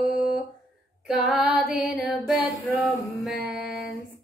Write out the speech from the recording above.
Caught in a Bad Romance.